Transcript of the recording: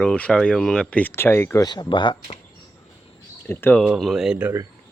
Lusaw yung mga pichay ko sa baha. Ito, mga idol.